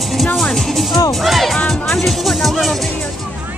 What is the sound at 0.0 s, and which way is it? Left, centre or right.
Music, centre.